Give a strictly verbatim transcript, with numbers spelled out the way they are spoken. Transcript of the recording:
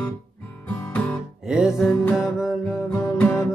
Isn't love, love, love?